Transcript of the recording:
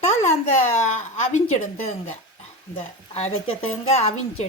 அந்த அவிஞ்சிடும் தேங்காய், இந்த அரைச்ச தேங்காய் அவிஞ்சிடும்.